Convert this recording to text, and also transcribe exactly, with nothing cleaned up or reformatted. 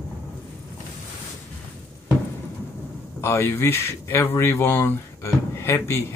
I wish everyone a happy,